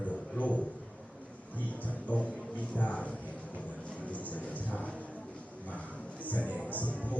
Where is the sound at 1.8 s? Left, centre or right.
Left.